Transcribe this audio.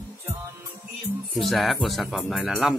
Giá của sản phẩm này là 5.